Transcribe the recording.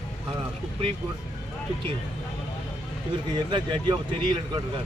ஆனால் supreme court பிச்சுக்கிறது. இவருக்கு என்ன ஜட்ஜியோ தெரியலன்னு கேட்டிருக்காரு.